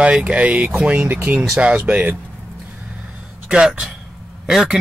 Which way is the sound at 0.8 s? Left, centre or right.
Right.